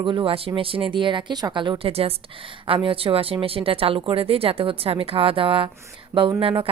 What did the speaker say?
Washing মেশিনে দিয়ে রাখি। সকালে উঠে জাস্ট আমি হচ্ছে ওয়াশিং মেশিনটা চালু করে দিই, যাতে হচ্ছে আমি খাওয়া দাওয়া বা অন্যান্য।